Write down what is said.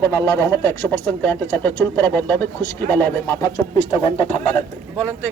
আল্লাহর রহমতে 100% গ্যারান্টি, আপনার চুল পড়া বন্ধ হবে, খুশকি ভালো হবে, মাথা 24টা ঘন্টা ঠান্ডা রাখবে। বলেন তো।